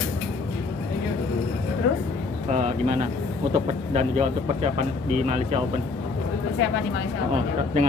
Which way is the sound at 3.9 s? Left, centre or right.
Right.